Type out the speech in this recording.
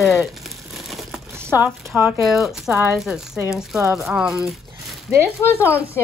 The soft taco size at Sam's Club. This was on sale.